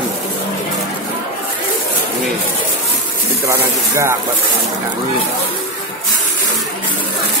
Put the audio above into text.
Ini celana juga buat penyanyi.